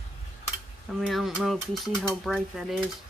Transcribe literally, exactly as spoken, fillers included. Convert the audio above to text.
I mean, I don't know if you see how bright that is.